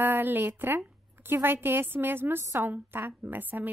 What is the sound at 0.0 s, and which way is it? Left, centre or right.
A woman's voice, right.